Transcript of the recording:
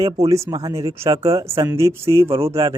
Police મહાનિરીક્ષક Sandipsinh, Vadodara.